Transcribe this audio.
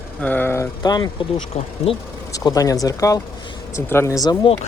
Там подушка, ну, складання дзеркал, центральний замок.